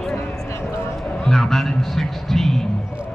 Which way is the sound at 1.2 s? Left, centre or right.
Centre.